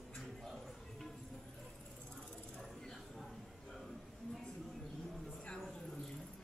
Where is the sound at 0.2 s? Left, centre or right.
Centre.